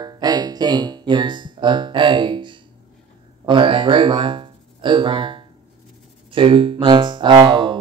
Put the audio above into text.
18 years of age, or a robot over 2 months old.